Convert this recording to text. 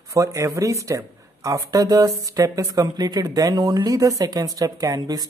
For every step, after the step is completed, then only the second step can be